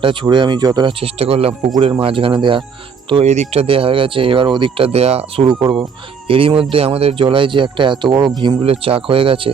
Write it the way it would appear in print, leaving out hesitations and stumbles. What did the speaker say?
ছুঁড়ে আমি যতটা চেষ্টা করলাম পুকুরের মাঝখানে দেওয়া, তো এদিকটা দেওয়া হয়ে গেছে, এবার ওদিকটা দেওয়া শুরু করব। এরই মধ্যে আমাদের জলায় যে একটা এত বড় ভীমরুলের চাক হয়ে গেছে।